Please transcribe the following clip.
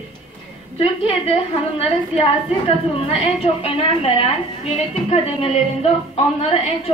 Türkiye'de hanımların siyasi katılımına en çok önem veren, yönetim kademelerinde onlara en çok